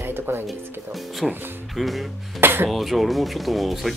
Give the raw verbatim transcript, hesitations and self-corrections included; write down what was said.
焼いてこないんですけど。そうなんだ。へえ。あー、じゃあ俺もちょっともう最